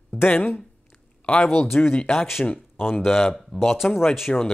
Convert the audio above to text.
Then I will do the action on the bottom right here on the